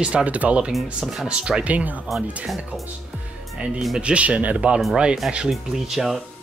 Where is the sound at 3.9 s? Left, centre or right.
Right.